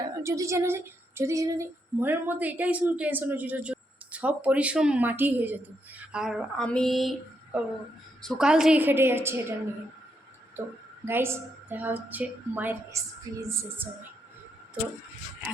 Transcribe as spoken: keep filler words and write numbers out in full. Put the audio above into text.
যদি জেনে যায়, যদি জেনে যায়, মনের মধ্যে এটাই শুধু টেনশন হচ্ছিল যে সব পরিশ্রম মাটি হয়ে যেত। আর আমি সকাল থেকে খেটে যাচ্ছি এটা নিয়ে। তো গাইস, দেখা হচ্ছে মায়ের এক্সপিরিয়েন্সের সময়। তো।